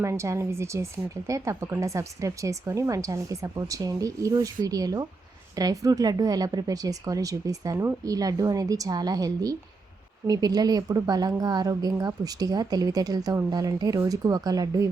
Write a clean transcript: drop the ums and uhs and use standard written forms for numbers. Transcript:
మన channel visit చేసినట్లయితే తప్పకుండా సబ్స్క్రైబ్ చేసుకొని మన ఛానల్కి సపోర్ట్ చేయండి. ఈరోజు వీడియోలో డ్రై ఫ్రూట్ లడ్డు ఎలా ప్రిపేర్ చేసుకోవాలో చూపిస్తాను. ఈ లడ్డు అనేది చాలా హెల్దీ. మీ పిల్లలు ఎప్పుడు బలంగా, ఆరోగ్యంగా, పుష్టిగా, తెలివితేటలతో ఉండాలంటే రోజుకు ఒక లడ్డు.